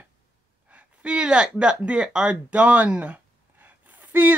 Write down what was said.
Feel like that they are done. Feel